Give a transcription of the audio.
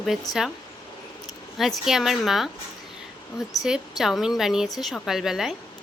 শুভেচ্ছা। আজকে আমার মা হচ্ছে চাউমিন বানিয়েছে সকালবেলায়।